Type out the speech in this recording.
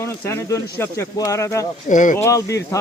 Seni dönüş yapacak bu arada. Evet. Doğal bir